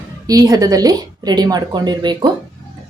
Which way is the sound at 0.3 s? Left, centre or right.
Centre.